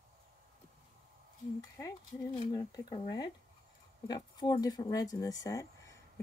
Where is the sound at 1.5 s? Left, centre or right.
Centre.